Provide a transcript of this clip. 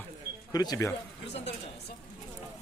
그릇집이야.